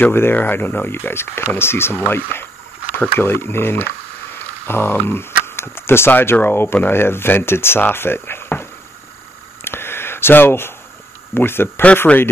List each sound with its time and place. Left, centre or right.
0.1 s speech: left
9.7 s a sound: left
11.3 s speech: left
12.1 s speech: left